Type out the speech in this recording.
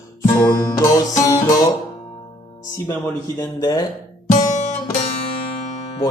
Sol, do, si, do. Si bemol 2'den de.